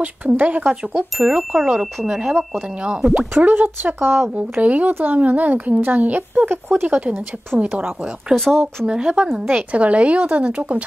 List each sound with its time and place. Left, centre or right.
0.0 s speech: right
1.2 s speech: centre
3.3 s a woman's voice: right
4.6 s a woman's voice: right
7.0 s speech: right
8.3 s speech: centre